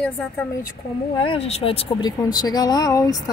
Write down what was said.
Exatamente como é, a gente vai descobrir quando chegar lá. Ó, o